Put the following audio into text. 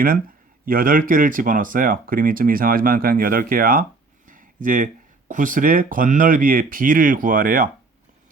우리는 8개를 집어넣었어요. 그림이 좀 이상하지만 그냥 8개야. 이제 구슬의 겉넓이의 비를 구하래요.